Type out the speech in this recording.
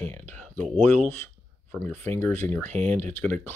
Hand. The oils from your fingers and your hand, it's going to